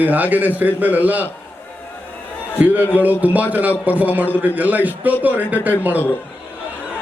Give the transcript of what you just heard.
ಹಾಗೇನೆ ಸ್ಟೇಜ್ ಮೇಲೆಲ್ಲ ಹೀರೋಯಿನ್ಗಳು ತುಂಬಾ ಚೆನ್ನಾಗಿ ಪರ್ಫಾರ್ಮ್ ಮಾಡಿದ್ರು. ನಿಮ್ಗೆಲ್ಲ ಇಷ್ಟೊತ್ತು ಅವ್ರು ಎಂಟರ್ಟೈನ್ ಮಾಡಿದ್ರು.